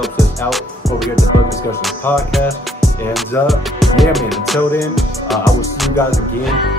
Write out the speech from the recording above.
Helps us out over here at the Bug Discussions Podcast. And yeah, man, until then, I will see you guys again.